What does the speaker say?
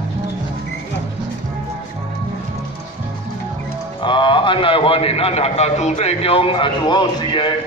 啊，咱来欢迎咱客家朱济强啊，朱好事的。